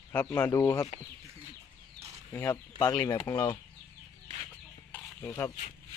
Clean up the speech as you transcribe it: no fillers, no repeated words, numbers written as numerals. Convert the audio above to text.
ครับมาดูครับ นี่ครับปาร์ครีแมปของเรา ดูครับ